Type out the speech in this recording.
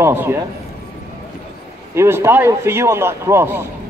Cross, yeah? He was dying for you on that cross.